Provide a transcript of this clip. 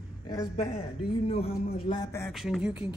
That's bad. Do you know how much lap action you can